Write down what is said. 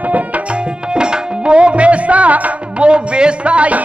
वो बेसा।